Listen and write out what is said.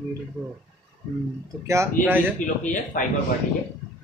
तो क्या प्राइस है? ये 20 किलो की है, फाइबर वाली है।